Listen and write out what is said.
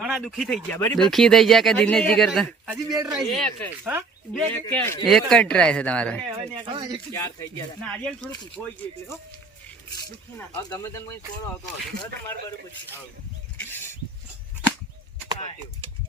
ઘણા દુખી થઈ ગયા, બરાબર. દુખી થઈ ગયા કે દિનેશજી કરતા. હજી બે ટ્રાય. હા, બે. એક જ ટ્રાય છે તમારે. હવે નારિયેળ થોડું ખોઈ ગયું એટલે હો. દુખી ના. ગમે તેમ સોરો હતો. હવે તો મારે બરોબર છે.